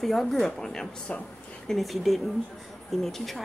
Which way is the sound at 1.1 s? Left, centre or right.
Centre.